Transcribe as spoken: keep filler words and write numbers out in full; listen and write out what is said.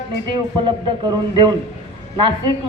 निधी उपलब्ध करून देऊन नाशिक.